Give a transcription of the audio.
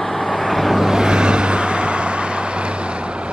(no speech)